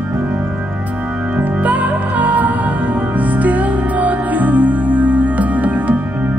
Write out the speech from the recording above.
But I still want you.